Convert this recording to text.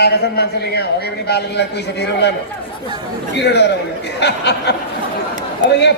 आएका छन् मान्छेले यहाँ हगे पनि बालकलाई पैसा दिएर होला न, किन डराउने? अब यहाँ।